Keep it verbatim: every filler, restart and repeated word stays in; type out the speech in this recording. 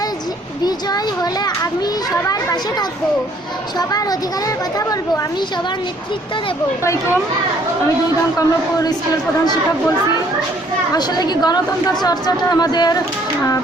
বিজয় হলে আমি সবার পাশে থাকবো, সবার অধিকারের কথা বলবো, আমি সবার নেতৃত্ব দেব। আলাইকুম, আমি দুই নং কমলাপুর স্কুলের প্রধান শিক্ষক বলছি। আসলে কি গণতন্ত্র চর্চাটা আমাদের।